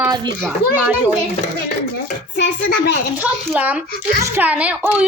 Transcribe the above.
Mavi var. Bu benimdir. Mavi oyun. Bu benimdir. Sensi de benim. Toplam 3 tane oyun.